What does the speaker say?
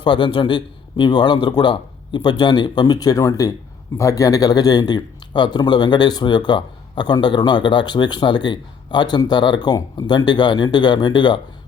ఆస్వాదించండి. మీ వాళ్ళందరూ కూడా ఈ పద్యాన్ని పంపించేటువంటి భాగ్యాన్ని కలగజేయండి. ఆ తిరుమల వెంకటేశ్వర యొక్క అఖండ కరుణ కటాక్ష వీక్షణాలకి ఆచంతారకం దండిగా నిండుగా మెండుగా.